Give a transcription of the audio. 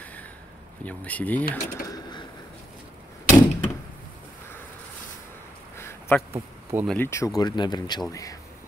Пневмосиденье. Так, по наличию в городе Набережные Челны.